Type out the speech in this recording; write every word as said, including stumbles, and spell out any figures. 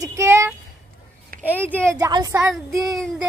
আজকে এই যে জালসার দিন।